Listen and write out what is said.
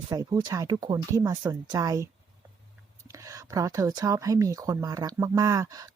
ใส่ผู้ชายทุกคนที่มาสนใจ เพราะเธอชอบให้มีคนมารักมากๆ